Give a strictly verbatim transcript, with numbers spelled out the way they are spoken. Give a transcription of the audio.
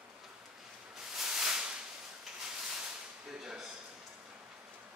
Adjust.